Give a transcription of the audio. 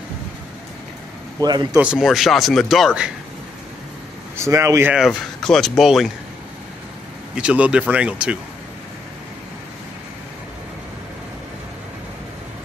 We'll have him throw some more shots in the dark. So now we have Klutch Bowling. Get you a little different angle too.